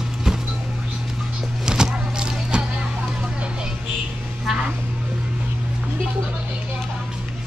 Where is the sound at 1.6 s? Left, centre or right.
Centre.